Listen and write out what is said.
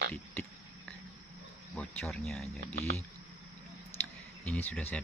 titik bocornya. Jadi ini sudah saya